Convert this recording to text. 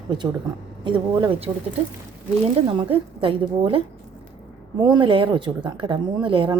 വെച്ച് കൊടുക്കണം. ഇതുപോലെ വെച്ച് കൊടുത്തിട്ട് വീണ്ടും നമുക്ക് ഇതുപോലെ 3 ലെയർ വെച്ച് കൊടുക്കാം കേട്ടോ. 3 ലെയറാണ്.